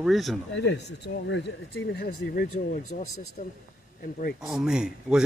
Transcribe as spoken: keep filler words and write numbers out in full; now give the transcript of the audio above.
Original. It is. It's all original. It even has the original exhaust system and brakes. Oh man, was it?